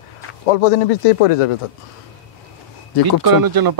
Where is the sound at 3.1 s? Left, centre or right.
Right.